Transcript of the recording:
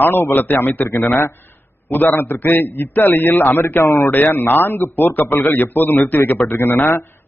ராணுவ பலத்தை அமைத்திருக்கின்றன. உதாரணத்திற்கு இத்தாலியில் அமெரிக்காவினுடைய 4 போர்க்கப்பல்கள் எப்போதும் நிறுத்தி வைக்கப்பட்டிருக்கின்றன.